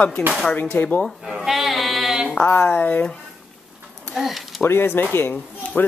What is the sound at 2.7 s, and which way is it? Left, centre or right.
Speech, left.